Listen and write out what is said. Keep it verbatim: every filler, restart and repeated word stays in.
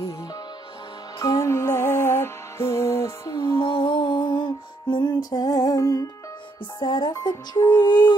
Can't let this moment end. You set off a dream.